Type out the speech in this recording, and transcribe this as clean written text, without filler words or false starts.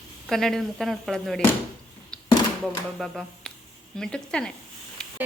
ಕನ್ನಡಿನ ಮುಖ ನೋಡ್ಕೊಳ್ಳೋದು ನೋಡಿ, ಬಾಬಾ ಮಿಟುಕ್ತಾನೆ.